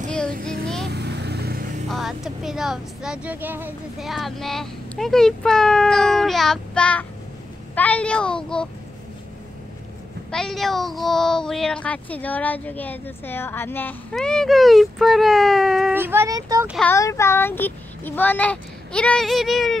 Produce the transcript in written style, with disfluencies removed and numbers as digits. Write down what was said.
우리 우진이 아토피도 없어주게 해주세요. 아멘. 아이고 이뻐. 또 우리 아빠 빨리 오고 빨리 오고 우리랑 같이 놀아주게 해주세요. 아멘. 아이고 이뻐라. 이번에 또 겨울방학이 이번에 1월 1일.